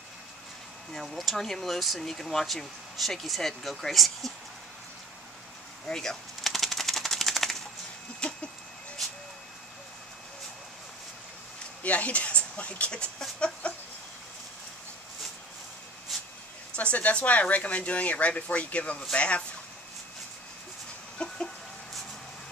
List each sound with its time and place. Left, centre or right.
0.9 s speech: centre
5.9 s speech: centre
6.4 s typewriter: centre
8.2 s a sound: left
11.8 s speech: left
13.4 s chicken: left
16.1 s a sound: centre
16.7 s speech: left
21.2 s chicken: centre